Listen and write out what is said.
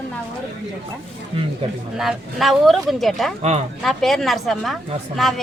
నా ఊరు గుంజేట. నా ఊరు గుంజేట. నా పేరు నరసమ్మ. నా.